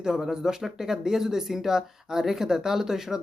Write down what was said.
হবে। কারণ 10 লাখ টাকা দিয়ে যদি সিমটা রেখে দেয় তাহলে তো সেটা।